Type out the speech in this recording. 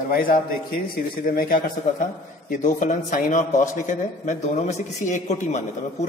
Otherwise आप देखिए सीधे सीधे मैं क्या कर सकता था, ये दो फलन साइन और कॉस लिखे थे, मैं दोनों में से किसी एक को टी मान लेता, मैं पूरा।